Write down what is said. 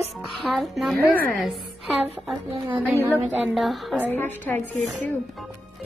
Have numbers. Yes. Have another numbers and the There's heart. Hashtags here too.